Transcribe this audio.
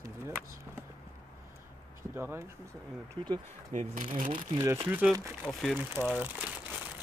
Sind die jetzt? Hab ich die da reingeschmissen? In eine Tüte? Ne, die sind irgendwo unten in der Tüte. Auf jeden Fall.